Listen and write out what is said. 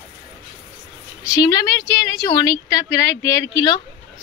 শিমলা মির্চি এনেছি অনেকটা, প্রায় 1.5 কিলো।